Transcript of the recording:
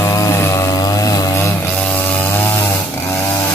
(no speech)